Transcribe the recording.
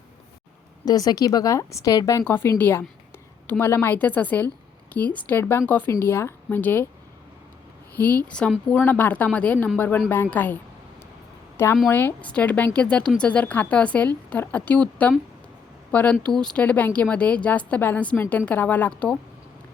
जसं की बघा, state bank of India, तुम्हाला माहीतच असेल की state bank of India म्हणजे ही संपूर्ण भारतामध्ये नंबर 1 बँक आहे. त्यामुळे स्टेट बँकेत जर तुमचं खातं असेल तर अतिउत्तम, परंतु स्टेट बँकेमध्ये जास्त बॅलन्स मेंटेन करावा लागतो.